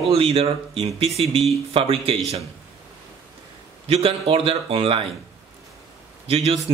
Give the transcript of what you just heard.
Leader in PCB fabrication. You can order online. You just